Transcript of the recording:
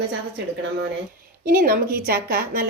ചതച്ചെടുക്കണം മോനെ. ഇനി നമുക്ക് ഈ ചക്ക നല്ല